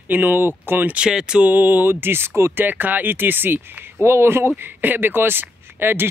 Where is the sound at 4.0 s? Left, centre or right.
Right.